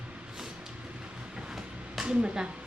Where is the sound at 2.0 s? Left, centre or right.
Right.